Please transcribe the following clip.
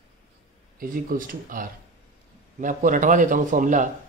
Is equals to R। मैं आपको रटवा देता हूँ फॉर्मूला।